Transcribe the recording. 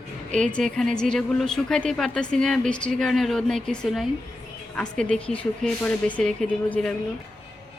এই যে এখানে জিরেগুলো শুকাইতেই পারতাছি না, বৃষ্টির কারণে রোদ নাই কিছু নাই। আজকে দেখি শুকিয়ে পরে বেছে রেখে দিব জিরাগুলো।